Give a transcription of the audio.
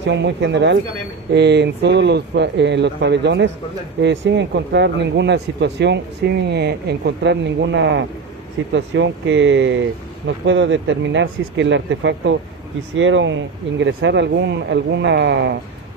Muy general en todos los pabellones, sin encontrar ninguna situación, que nos pueda determinar si es que el artefacto quisieron ingresar alguna.